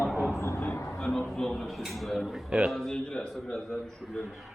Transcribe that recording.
32 yani 30 olacak şekilde ayarladık. Evet. Araziye girerse biraz daha düşürülebilir.